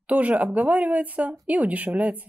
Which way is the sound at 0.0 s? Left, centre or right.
Right.